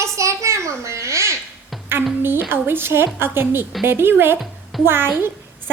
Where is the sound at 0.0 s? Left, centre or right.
Right.